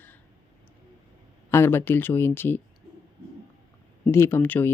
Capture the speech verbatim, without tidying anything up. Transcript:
అగరబత్తీలు చూయించి, దీపం చూయించి.